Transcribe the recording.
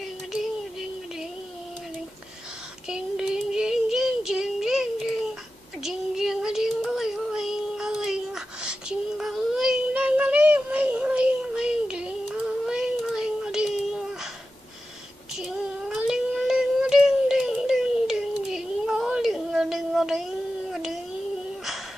Ding ding ding ding ding. Ding ding ding ding ding ding ding. Ding ding ding ling ling ling. Jing ling ling ling ling ling ling. Jing ling ling ding. Jing ling ling ding ding ding ding. Jing ling ling ding ding.